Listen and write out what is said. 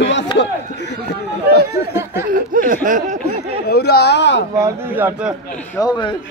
اورا۔ ماردی جٹ۔ کیوں بئی؟